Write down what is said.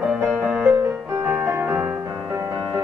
(no speech)